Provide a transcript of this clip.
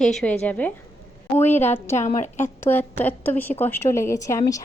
শেষ হয়ে যাবে। ওই রাতটা আমার এত এত এত বেশি কষ্ট লেগেছে। আমি।